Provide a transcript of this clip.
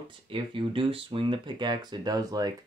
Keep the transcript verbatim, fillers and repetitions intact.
If you do swing the pickaxe, it does like